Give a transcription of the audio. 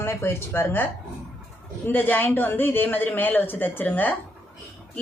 போயிடுச்சு பாருங்கள். இந்த ஜாயிண்ட் வந்து இதே மாதிரி மேலே வச்சு தைச்சிருங்க.